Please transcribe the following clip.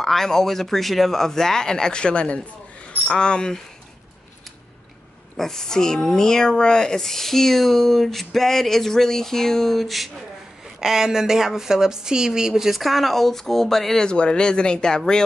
I'm always appreciative of that and extra linens. Let's see. Mirror is huge. Bed is really huge. And then they have a Philips TV, which is kind of old school, but it is what it is. It ain't that real.